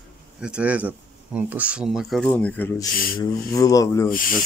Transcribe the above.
Это, он пошел макароны, короче, вылавливать.